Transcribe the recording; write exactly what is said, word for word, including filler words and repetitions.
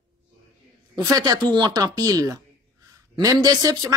Ou fè tèt ou wont anpil. Menm desepsyon.